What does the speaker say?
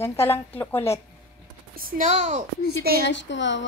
Yan ka lang, Colette. Snow. Cute ni Ash kumawa.